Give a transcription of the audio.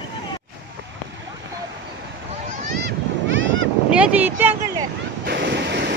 നീ ചീത്തയാക്കല്ലേ?